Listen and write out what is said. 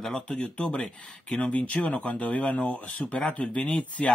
Dall'8 di ottobre che non vincevano, quando avevano superato il Venezia.